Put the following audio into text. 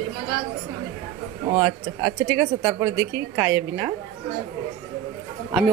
ও আচ্ছা আচ্ছা ঠিক আছে, তারপরে দেখি খাই আমি না। আমি।